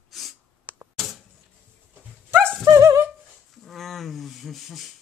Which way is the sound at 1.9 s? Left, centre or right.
Right.